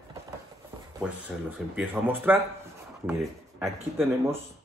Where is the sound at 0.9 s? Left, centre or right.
Centre.